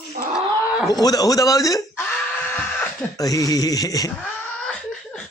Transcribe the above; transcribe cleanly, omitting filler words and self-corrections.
હું દબાવજે.